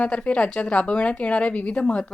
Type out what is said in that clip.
तर्फे राज्यात राबविण्यात येणाऱ्या विविध महत्त्व.